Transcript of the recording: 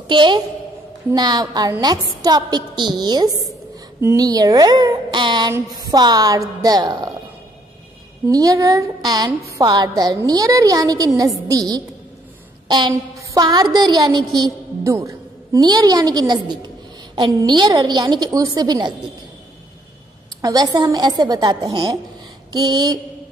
Okay, now our next topic is nearer and farther. Nearer and farther. Nearer यानी कि नजदीक and farther यानी कि दूर। नियर यानी कि नजदीक एंड नियरर यानी कि उससे भी नजदीक। वैसे हम ऐसे बताते हैं कि।